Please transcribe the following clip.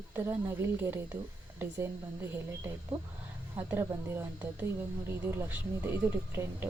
ಈ ಥರ ನವಿಲ್ಗೆರೆದು ಡಿಸೈನ್ ಬಂದು ಎಲೆ ಟೈಪು ಆ ಥರ ಬಂದಿರೋವಂಥದ್ದು. ಇವಾಗ ನೋಡಿ, ಇದು ಲಕ್ಷ್ಮೀದು, ಇದು ಡಿಫ್ರೆಂಟು.